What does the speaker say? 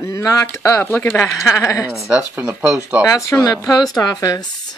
Knocked up. Look at that. Yeah, that's from the post office. That's from the post office.